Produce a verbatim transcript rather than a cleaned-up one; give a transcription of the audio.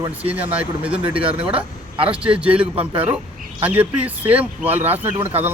Senior నాయకుడు మిథున్ రెడ్డి గారిని కూడా అరెస్ట్ చేసి జైలుకు పంపారు అని చెప్పి సేమ్ వాళ్ళు రాసినటువంటి కథనం.